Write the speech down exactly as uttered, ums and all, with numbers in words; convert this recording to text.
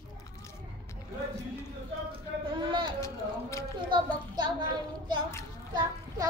엄마, 이거 먹다가 이제 나, 나.